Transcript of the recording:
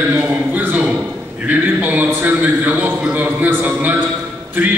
Новым вызовам и вели полноценный диалог, мы должны осознать три